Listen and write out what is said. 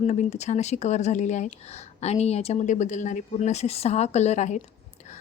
पूर्ण भिंत छान अशी कवर झालेली आहे आणि याच्यामध्ये बदलणारे पूर्ण असे 6 कलर आहेत.